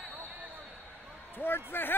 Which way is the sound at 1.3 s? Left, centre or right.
Left.